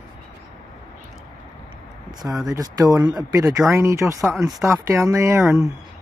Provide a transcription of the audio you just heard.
So they're just doing a bit of drainage or something stuff down there and